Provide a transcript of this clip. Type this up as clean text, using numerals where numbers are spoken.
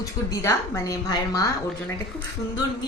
পুচকুর দিদা মানে ভাইয়ের মা, ওর জন্য একটা খুব সুন্দর।